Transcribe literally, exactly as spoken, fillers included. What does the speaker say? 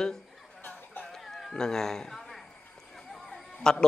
ហ្នឹងហើយ។ អត់។